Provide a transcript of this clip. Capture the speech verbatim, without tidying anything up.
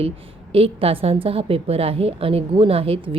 एक तासांचा हा पेपर आहे आणि गुण आहेत.